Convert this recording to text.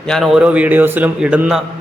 ഞാൻ ഓരോ വീഡിയോസിലും ഇടുന്ന